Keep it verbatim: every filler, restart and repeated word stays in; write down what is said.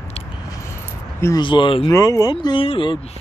He was like, no, I'm good.